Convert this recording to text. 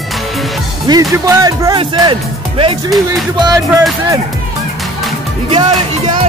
Lead your blind person! Make sure you lead your blind person! You got it, you got